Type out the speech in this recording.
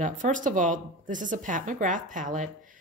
First of all, this is a Pat McGrath palette.